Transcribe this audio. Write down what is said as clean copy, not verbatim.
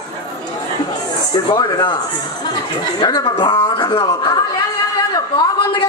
ఇది బాగుండేనా? బాగా బాగుంది.